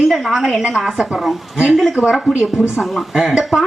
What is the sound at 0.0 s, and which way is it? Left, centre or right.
A woman's voice, centre.